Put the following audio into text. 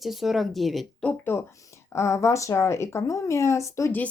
249. Тобто ваша економія 110.